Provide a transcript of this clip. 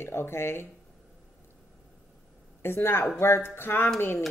Okay? It's not worth commenting.